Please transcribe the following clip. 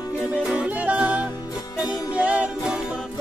Que me dolerá el invierno.